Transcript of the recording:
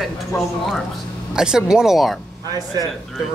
12 alarms. I said 1 alarm. I said 3.